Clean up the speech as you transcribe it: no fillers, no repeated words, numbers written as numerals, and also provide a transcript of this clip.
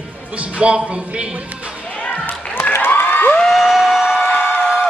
What you want from me?